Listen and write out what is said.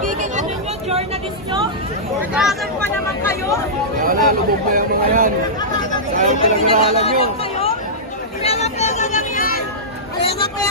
Magiging ano nyo, journalist nyo? Nag-aaral pa naman kayo? Wala, lubog na yung mga yan. Sayang pinag-aralan nyo. Kayo? Pera-pera lang yan. Pera-pera.